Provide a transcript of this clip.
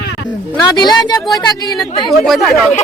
No dile je boi thaki nette. Boi thako.